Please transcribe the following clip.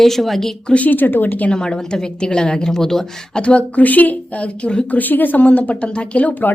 ವಿಶೇಷವಾಗಿ ಕೃಷಿ ಚಟುವಟಿಕೆಯನ್ನು ಮಾಡುವಂಥ ವ್ಯಕ್ತಿಗಳಾಗಿರ್ಬೋದು ಅಥವಾ ಕೃಷಿಗೆ ಸಂಬಂಧಪಟ್ಟಂತಹ ಕೆಲವು.